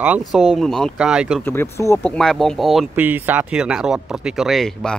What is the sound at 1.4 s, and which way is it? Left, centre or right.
Speech, centre.